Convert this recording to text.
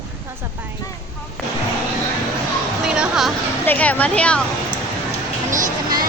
เราจะไป นี่นะคะ เด็กแอบมาเที่ยว วันนี้จะมา